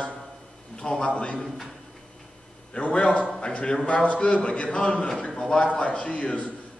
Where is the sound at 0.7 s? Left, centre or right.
Left.